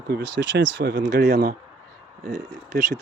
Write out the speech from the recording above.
Bezpieczeństwo Ewangeliana. Pierwszy.